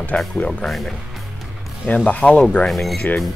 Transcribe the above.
Contact wheel grinding, and the hollow grinding jig